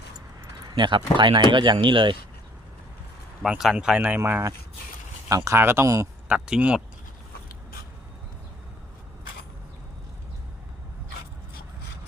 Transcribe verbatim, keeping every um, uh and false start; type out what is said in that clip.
เนี่ยครับ ภายในก็อย่างนี้เลย บางคันภายในมา หลังคาก็ต้องตัดทิ้งหมด